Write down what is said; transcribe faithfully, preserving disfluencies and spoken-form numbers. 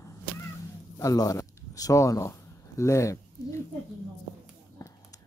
Allora, sono le